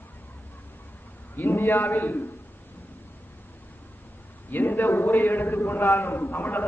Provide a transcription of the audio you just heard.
இந்தியாவில் எந்த ஊரை எடுத்துக்கொண்டாலும் தமிழக.